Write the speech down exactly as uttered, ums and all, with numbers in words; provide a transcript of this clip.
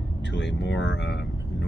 to a more um,